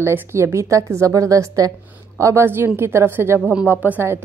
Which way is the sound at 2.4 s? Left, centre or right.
Right.